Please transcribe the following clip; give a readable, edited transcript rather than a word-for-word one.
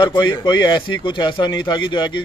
कोई ऐसी कुछ ऐसा नहीं था कि जो है कि।